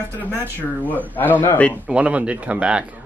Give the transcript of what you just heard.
After the match or what? I don't know. One of them did come back.